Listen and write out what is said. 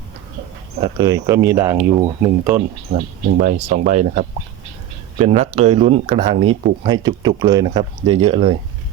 รักเอยก็มีด่างอยู่1ต้นนะครับ1ใบ2ใบนะครับ เป็นรักเอยลุ้นกระถางนี้ปลูกให้จุกๆเลยนะครับ เยอะๆเลย